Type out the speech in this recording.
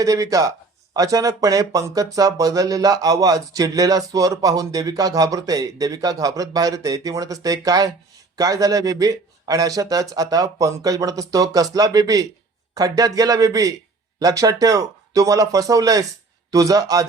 देविका. अचानकपणे पंकजचा बदललेला आवाज, चिडलेला स्वर पाहून देविका घाबरते. देविका घाबरत बाहेर येते. ती म्हणत असते, काय काय झालंय बेबी? आणि अशातच आता पंकज म्हणत असतो, कसला बेबी? खड्ड्यात गेला बेबी. लक्षात ठेव, तू मला फसवलंयस. तुझं आधी.